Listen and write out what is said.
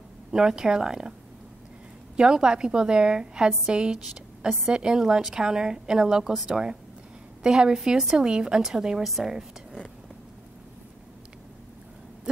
North Carolina. Young black people there had staged a sit-in lunch counter in a local store. They had refused to leave until they were served. The